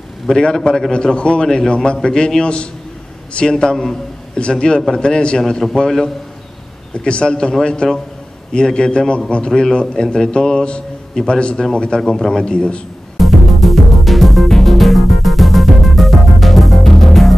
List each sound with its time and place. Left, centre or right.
0.9 s a man's voice: left
5.5 s a man's voice: centre
6.9 s a man's voice: left
12.0 s a man's voice: centre
12.4 s a man's voice: left
13.2 s music: centre